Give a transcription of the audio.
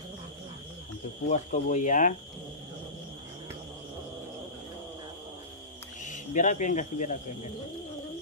Sampai puas kau, boy, ya. Biar aku yang kasih, biar aku yang kasih.